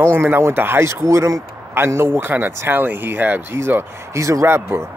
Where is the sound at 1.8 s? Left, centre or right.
Right.